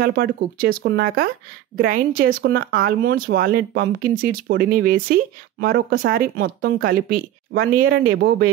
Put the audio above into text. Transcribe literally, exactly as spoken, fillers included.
పాటు కుక్ చేసుకున్నాక గ్రైండ్ చేసుకున్న almonds, walnut, pumpkin seeds పొడిని వేసి మరొకసారి మొత్తం కలిపి one year and above.